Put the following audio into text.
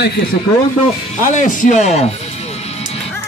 Che secondo Alessio.